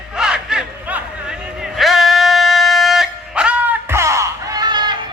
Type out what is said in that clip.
एक मराठा.